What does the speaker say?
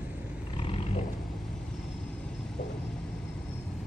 (no speech)